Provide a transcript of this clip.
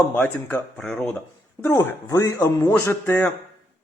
Матінка природа. Друге, ви можете.